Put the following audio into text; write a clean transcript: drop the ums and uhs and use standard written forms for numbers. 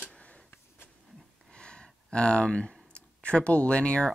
Triple linear